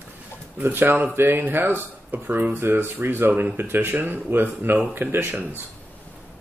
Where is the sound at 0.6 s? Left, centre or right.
Right.